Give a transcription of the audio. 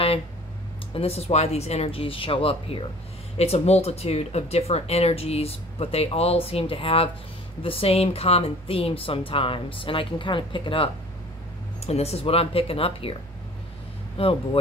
And this is why these energies show up here. It's a multitude of different energies, but they all seem to have the same common theme sometimes, and I can kind of pick it up. And this is what I'm picking up here. Oh boy.